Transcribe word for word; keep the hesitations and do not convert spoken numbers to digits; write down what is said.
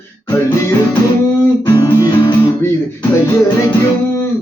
கள்ளிருக்கும் பூவிரு பூவிரு கையணைக்கும்.